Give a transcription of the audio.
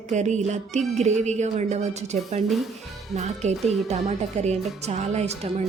Curry ఇలా thick గ్రేవీగా వండవచ్చు చెప్పండి. నాకైతే ఈ టమాటా కర్రీ అంటే చాలా ఇష్టం అండి.